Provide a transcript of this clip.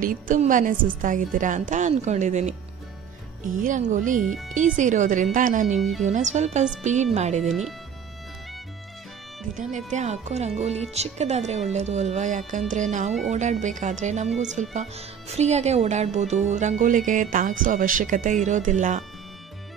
ತುಂಬಾ ಸುಸ್ತಾಗಿದ್ದೀರಾ ಅಂತ ಅಂದ್ಕೊಂಡಿದ್ದೀನಿ. ಈ ರಂಗೋಲಿ ಈಸಿ ಇರೋದ್ರಿಂದ ನಾನು ಈ ವಿಡಿಯೋನ ಸ್ವಲ್ಪ ಸ್ಪೀಡ್ ಮಾಡಿದ್ದೀನಿ. ದಿನನಿತ್ಯ ಹಾಕೋ ರಂಗೋಲಿ ಚಿಕ್ಕದಾದರೆ ಒಳ್ಳೆಯದು ಅಲ್ವಾ? ಯಾಕಂದರೆ ನಾವು ಓಡಾಡಬೇಕಾದ್ರೆ ನಮಗೂ ಸ್ವಲ್ಪ ಫ್ರೀಯಾಗೆ ಓಡಾಡ್ಬೋದು, ರಂಗೋಲಿಗೆ ತಾಗಿಸೋ ಅವಶ್ಯಕತೆ ಇರೋದಿಲ್ಲ.